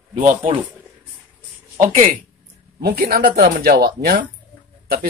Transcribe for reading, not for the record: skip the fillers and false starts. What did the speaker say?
20. Oke, mungkin Anda telah menjawabnya, tapi